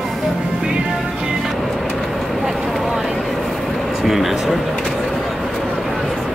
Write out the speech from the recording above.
See my master?